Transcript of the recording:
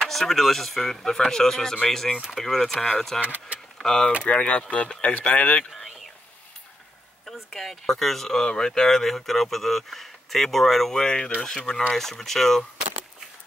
Super delicious food. The French toast was amazing. I give it a 10 out of 10. Brianna got the Eggs Benedict. It was good. Workers right there, they hooked it up with a table right away. They were super nice, super chill.